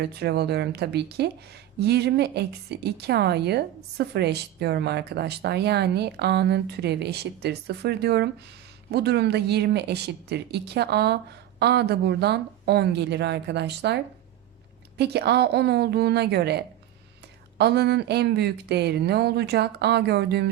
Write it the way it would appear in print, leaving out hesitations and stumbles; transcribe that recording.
Türev alıyorum tabii ki. 20 eksi 2a'yı 0'a eşitliyorum arkadaşlar. Yani a'nın türevi eşittir 0 diyorum. Bu durumda 20 eşittir 2a. A da buradan 10 gelir arkadaşlar. Peki a 10 olduğuna göre alanın en büyük değeri ne olacak? A gördüğümüz